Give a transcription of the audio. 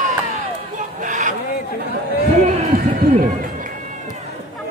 11-10.